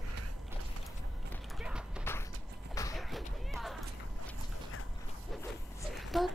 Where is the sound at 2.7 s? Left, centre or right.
Centre.